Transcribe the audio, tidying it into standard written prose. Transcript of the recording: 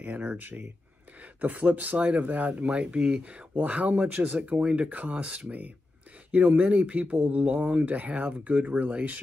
energy. The flip side of that might be, well, how much is it going to cost me? You know, many people long to have good relationships.